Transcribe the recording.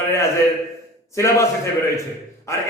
As a syllabus হিসেবে রয়েছে। আর।